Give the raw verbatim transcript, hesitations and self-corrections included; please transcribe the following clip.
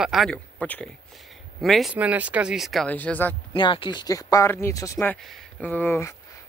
Áďo, počkej. My jsme dneska získali, že za nějakých těch pár dní, co jsme v